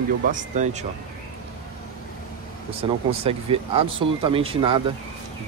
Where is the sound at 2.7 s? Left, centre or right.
Centre.